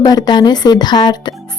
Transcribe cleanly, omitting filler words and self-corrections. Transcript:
ಬರ್ತಾನೆ ಸಿದ್ಧಾರ್ಥ್.